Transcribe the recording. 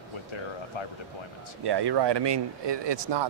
with their fiber deployments. Yeah, you're right. I mean, it's not